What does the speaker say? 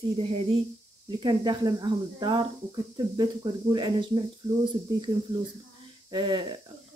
السيدة هذه اللي كانت داخله معاهم الدار وكتثبت وكتقول أنا جمعت فلوس وديت لهم فلوس.